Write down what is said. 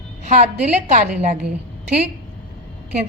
হাত দিলে কালি লাগে, ঠিক? কিন্তু।